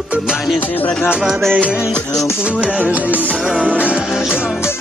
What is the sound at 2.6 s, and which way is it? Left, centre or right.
Music, right.